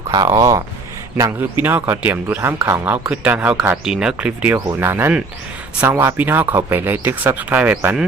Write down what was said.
ၶႃႈဢေႃႈ။ ၼင်ႇႁိုဝ်ပီႈၼွင်ႉၶဝ် တေဢမ်ႇလုတ်ႈႁၢမ်းၶၢဝ်ႇငၢဝ်းၶိုတ်းတၼ်းႁဝ်းၶႃႈ တီႈၼႂ်းၶလိပ်ႉဝီႇတီႇဢူဝ်ႇႁူဝ်ၼႃႈၼၼ်ႉ သင်ဝႃႈပီႈၼွင်ႉၶဝ် ပႆႇလႆႈတဵၵ်း သပ်ႉသၶရၢႆႉ ဝႆႉပၼ်